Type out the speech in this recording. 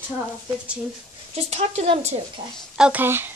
To 15. Just talk to them too, okay? Okay.